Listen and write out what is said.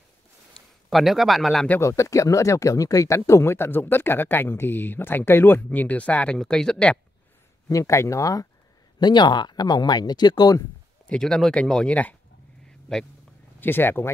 Còn nếu các bạn mà làm theo kiểu tiết kiệm nữa, theo kiểu như cây tán tùng ấy, tận dụng tất cả các cành thì nó thành cây luôn, nhìn từ xa thành một cây rất đẹp. Nhưng cành nó nhỏ, nó mỏng mảnh, nó chưa côn thì chúng ta nuôi cành mồi như này. Đấy, chia sẻ cùng anh.